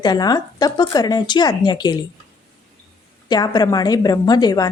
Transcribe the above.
त्याला तप करण्याची आज्ञा केली. त्याप्रमाणे ब्रह्मदेवाने.